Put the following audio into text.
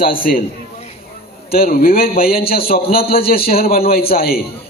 असेल तर विवेक भैयांच्या स्वप्नातलं जे शहर बनवायचं आहे.